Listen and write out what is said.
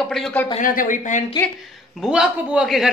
कपड़े जो कल पहना थे वही पहन के बुआ को बुआ के घर।